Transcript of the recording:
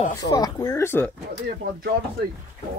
Oh, fuck, where is it? Right there by the driver's seat.